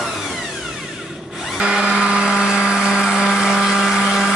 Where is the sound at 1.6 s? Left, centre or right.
Centre.